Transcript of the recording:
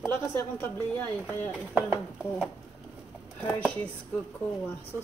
Wala kasi akong tabliya eh, kaya ito lang ko Hershey's Cocoa. So,